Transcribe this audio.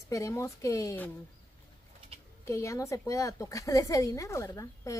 Esperemos que ya no se pueda tocar ese dinero, ¿verdad?